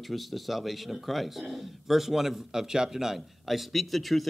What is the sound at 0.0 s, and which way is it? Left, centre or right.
Speech, centre.